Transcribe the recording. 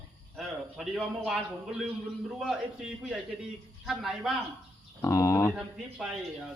เออพอดีว่าเมื่อวานผมก็ลืมไม่รู้ว่า FC ผู้ใหญ่ใจดีท่านไหนบ้าง อ๋อ ก็เลยทำคลิปไป